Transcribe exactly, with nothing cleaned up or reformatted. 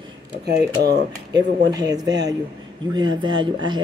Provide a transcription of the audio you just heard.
Okay, um, everyone has value. You have value. I have.